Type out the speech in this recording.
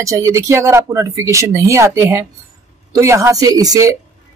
चाहिए। देखिए अगर आपको नोटिफिकेशन नहीं आते हैं तो यहाँ से इसे